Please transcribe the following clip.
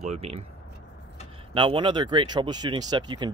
Low beam. Now, one other great troubleshooting step you can